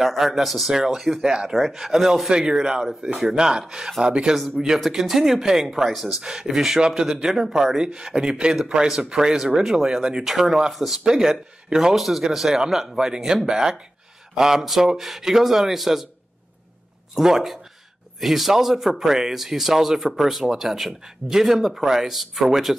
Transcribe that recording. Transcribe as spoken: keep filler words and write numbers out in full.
aren't necessarily that, right? And they'll figure it out if, if you're not, uh, because you have to continue paying prices. If you show up to the dinner party and you paid the price of praise originally and then you turn off the spigot, your host is gonna say, I'm not inviting him back. Um, so he goes on and he says, look, he sells it for praise. He sells it for personal attention. Give him the price for which it's